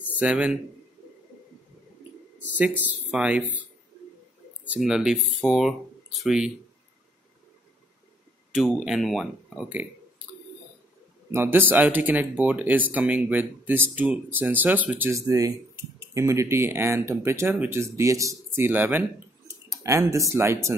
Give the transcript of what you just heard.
7, 6, 5, similarly 4, 3, 2 and 1. Okay, now this IoTConnect board is coming with these two sensors, which is the humidity and temperature, which is DHC11, and this light